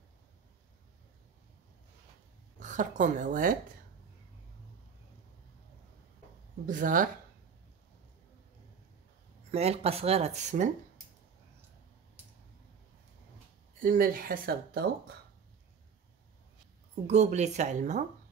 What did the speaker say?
خرقوم عواد، بزار، معلقه صغيرة السمن، الملح حسب الذوق، gobelet تاع الماء.